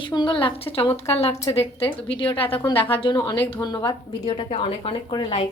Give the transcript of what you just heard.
সুন্দর লাগছে, চমৎকার লাগছে দেখতে। তো ভিডিওটা এতক্ষণ দেখার জন্য অনেক ধন্যবাদ। ভিডিওটাকে অনেক অনেক করে লাইক।